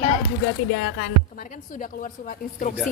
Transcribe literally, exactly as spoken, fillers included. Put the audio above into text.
Juga tidak akan, kemarin kan sudah keluar surat instruksi.